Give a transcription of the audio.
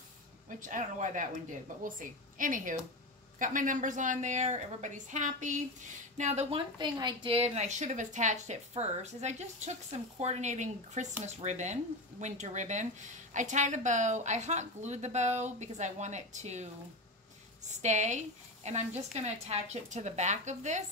Which I don't know why that one did, but we'll see. Anywho, got my numbers on there. Everybody's happy. Now, the one thing I did, and I should have attached it first, is I just took some coordinating Christmas ribbon, winter ribbon. I tied a bow. I hot glued the bow because I want it to stay. And I'm just going to attach it to the back of this.